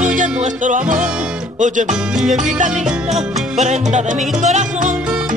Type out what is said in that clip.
Nuestro amor. Oye, muñequita linda, prenda de mi corazón.